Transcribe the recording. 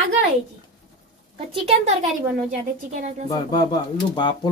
ପାଗଳ ହେଇଛି। ଚିକେନ ତରକାରୀ ବନଉଛି, ଆଦେ ଚିକେନ ଆସିଲା। ବା, ବା, ବା, ଲୋ ବାପ।